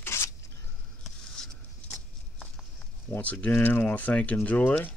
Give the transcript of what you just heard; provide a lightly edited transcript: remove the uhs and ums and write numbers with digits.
Once again, I want to thank Injoy.